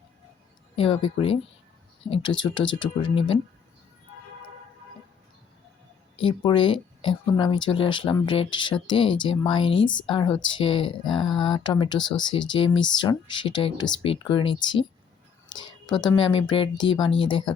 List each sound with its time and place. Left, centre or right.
0.8 s speech: left
6.1 s a woman's voice: left